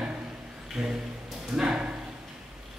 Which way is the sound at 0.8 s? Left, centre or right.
Centre.